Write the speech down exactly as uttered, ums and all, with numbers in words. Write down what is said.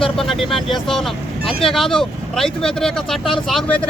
సందర్భంగా డిమాండ్ చేస్తా ఉన్నాం. అంతేకాదు, రైతు వ్యతిరేక చట్టాలు, సాగు వ్యతిరేక.